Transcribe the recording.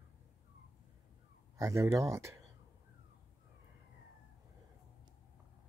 I know not.